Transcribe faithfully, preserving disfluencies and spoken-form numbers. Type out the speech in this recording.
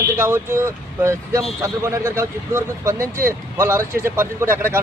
కావచ్చు, సీఎం చంద్రబాబు నాయుడు గారు కావచ్చు, ఇప్పటి వరకు స్పందించి వాళ్ళు అరెస్ట్ చేసే పరిస్థితి కూడా ఎక్కడ.